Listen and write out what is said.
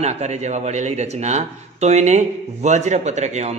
આકારે જેવા વળેલી રચના, તો એને વજ્રપત્ર કહેવામાં.